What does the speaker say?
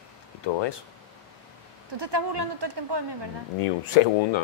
Y todo eso. Tú te estás burlando todo el tiempo de mí, ¿verdad? Ni un segundo.